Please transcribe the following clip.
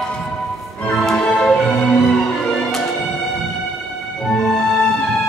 (no speech)